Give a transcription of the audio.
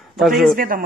Bo to jest wiadomo.